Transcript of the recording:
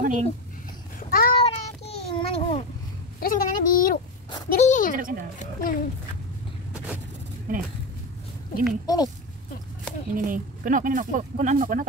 Maning. Oh, warna king, maning ungu. Terus yang kanannya biru. Biru iya. Ini. Gini. Ini. Ini nih. Kena ini nok. Kon anu nok.